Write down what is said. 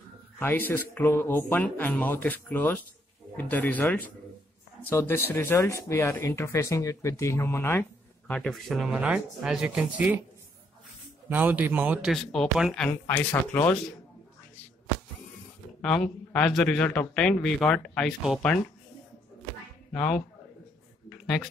Eyes is open and mouth is closed with the results. So this results, we are interfacing it with the humanoid, artificial humanoid. As you can see, now the mouth is open and eyes are closed. Now as the result obtained, we got eyes opened. Now next.